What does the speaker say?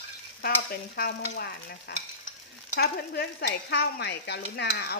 ข้าวเป็นข้าวเมื่อวานนะคะ ถ้าเพื่อนๆใส่ข้าวใหม่กรุณาเอา